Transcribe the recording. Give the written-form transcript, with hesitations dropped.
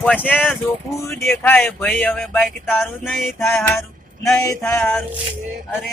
પછી જોખું દેખાય ભાઈ, હવે બાઈક તારું નહીં થાય હારું, નહીં થાય હારું. અરે.